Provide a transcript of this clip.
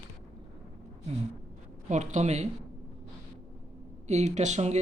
প্রথমে এইটার সঙ্গে।